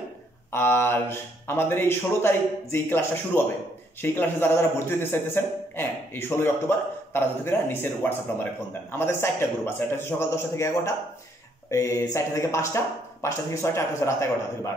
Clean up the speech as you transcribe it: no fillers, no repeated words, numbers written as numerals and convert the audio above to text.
আর আমাদের এই 16 তারিখ যেই ক্লাসটা শুরু হবে, সেই ক্লাসে যারা যারা ভর্তি হতে চাইতেছেন, হ্যাঁ, এই 16ই অক্টোবর, তারা যাতে করে নিচের হোয়াটসঅ্যাপ নম্বরে ফোন দেন। আমাদের 4টা গ্রুপ আছে, একটা হচ্ছে সকাল 10টা থেকে 11টা, এই 4টা থেকে 5টা, 5টা থেকে 6টা, একটা হচ্ছে রাত 11টা থেকে 12টা।